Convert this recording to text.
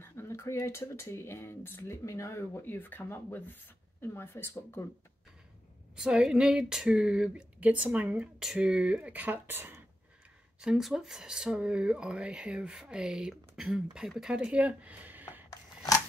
And the creativity, and let me know what you've come up with in my Facebook group. So you need to get something to cut things with. So I have a paper cutter here.